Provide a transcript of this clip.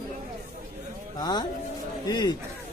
হ্যাঁ কি?